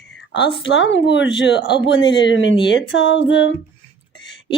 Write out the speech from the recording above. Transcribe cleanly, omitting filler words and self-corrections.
Aslan Burcu abonelerimi niyet aldım.